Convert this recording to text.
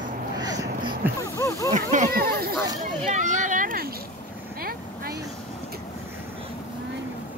Mira, ahí agarran. ¿Eh? Ahí.